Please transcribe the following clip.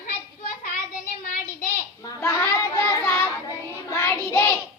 ಮಹತ್ವ ಸಾಧನೆ ಮಾಡಿದೆ. ಮಹತ್ವ ಸಾಧನೆ ಮಾಡಿದೆ.